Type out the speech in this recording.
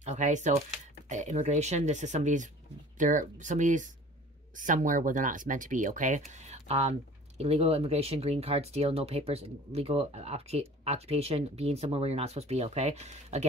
Okay, so immigration, this is somebody's somewhere where they're not meant to be, okay? Illegal immigration, green cards, deal, no papers, legal occupation, being somewhere where you're not supposed to be, okay? Again,